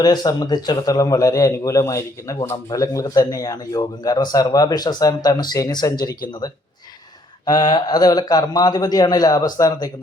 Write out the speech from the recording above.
സംബന്ധിച്ചിടത്തോളം വളരെ അനുകൂലമായിരിക്കുന്ന ഗുണഫലങ്ങൾക്ക് തന്നെയാണ് യോഗം. കാരണം സർവാഭിഷ്ട സ്ഥാനത്താണ് ശനി സഞ്ചരിക്കുന്നത്. അതേപോലെ കർമാധിപതിയാണ് ലാഭസ്ഥാനത്തേക്കുന്നത്.